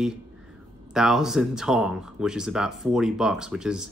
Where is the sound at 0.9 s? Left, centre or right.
Centre.